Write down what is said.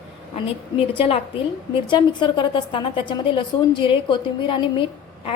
आणि मिरच्या लागतील. मिरच्या मिक्सर करत असताना त्याच्यामध्ये लसूण, जिरे, कोथिंबीर आणि मीठ.